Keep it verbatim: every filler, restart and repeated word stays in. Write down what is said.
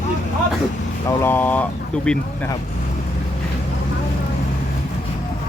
เรารอดูบิลนะครับ